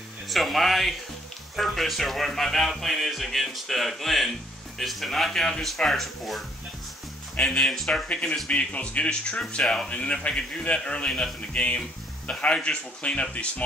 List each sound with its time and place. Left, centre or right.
0.3 s speech: centre
7.3 s speech: centre
9.6 s speech: centre
9.8 s speech: left